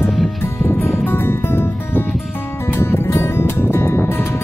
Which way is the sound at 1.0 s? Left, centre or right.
Left.